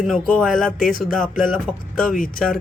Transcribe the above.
नको व्हायला ते सुद्धा आपल्याला फक्त विचार.